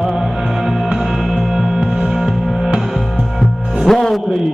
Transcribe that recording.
Слава Україні!